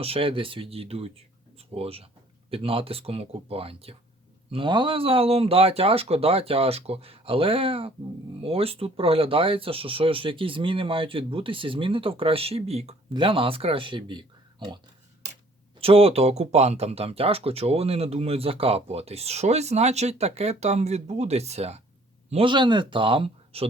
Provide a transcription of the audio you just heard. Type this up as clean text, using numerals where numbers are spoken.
Ще десь відійдуть, схоже, під натиском окупантів. Ну, але загалом, да, тяжко, да, тяжко. Але ось тут проглядається, що ж якісь зміни мають відбутися, зміни то в кращий бік. Для нас кращий бік. От. Чого то окупантам там тяжко, чого вони не думають закапуватись? Щось, значить, таке там відбудеться. Може, не там, що.